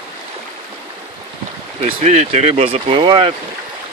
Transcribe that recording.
То есть, видите, рыба заплывает.